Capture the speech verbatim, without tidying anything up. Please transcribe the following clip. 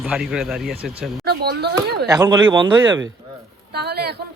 ভারী করে দাঁড়িয়ে আছে জন্য। ওটা বন্ধ হয়ে যাবে। এখন করলে কি বন্ধ হয়ে যাবে? তাহলে এখন।